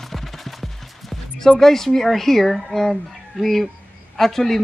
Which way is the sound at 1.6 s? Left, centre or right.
Centre.